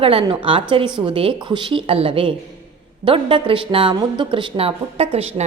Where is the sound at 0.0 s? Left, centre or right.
Right.